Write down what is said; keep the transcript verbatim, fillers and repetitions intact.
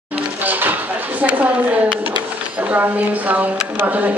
This next song is a, a brand new song. I've not done it.